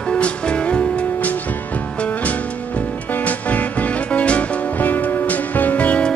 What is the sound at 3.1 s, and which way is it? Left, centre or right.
Music, left.